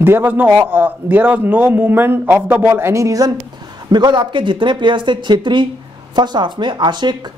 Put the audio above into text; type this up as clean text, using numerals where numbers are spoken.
There was no movement of the ball. Any reason? Because आपके जितने players थे, Chhetri first half में, आशिक।